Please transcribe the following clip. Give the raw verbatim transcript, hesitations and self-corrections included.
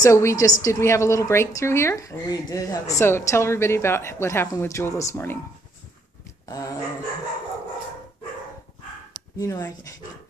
So we just, did we have a little breakthrough here? We did have a, So tell everybody about what happened with Jewel this morning. Uh, you know, I,